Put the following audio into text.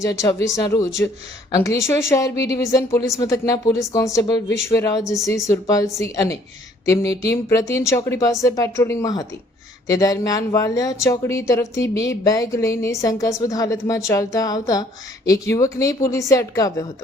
2026ના રોજ અંકલેશ્વર શહેર B division police મથકના પોલીસ કોન્સ્ટેબલ વિશ્વરાજસિંહ સુરપાલસિંહ અને તેમની ટીમ પ્રતિન ચોકડી પાસે પેટ્રોલિંગમાં હતી. તે દરમિયાન વાલિયા ચોકડી તરફથી બે બેગ લઈને શંકાસ્પદ હાલતમાં ચાલતા આવતા એક યુવકને પોલીસે અટકાવ્યો હતો.